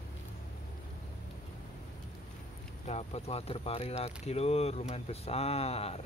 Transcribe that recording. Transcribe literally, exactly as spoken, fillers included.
Dapat wader pari lagi lur, lumayan besar.